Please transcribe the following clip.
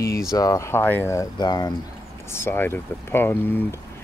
These are higher than the side of the pond.